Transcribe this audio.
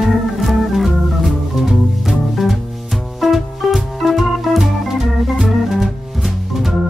(no speech)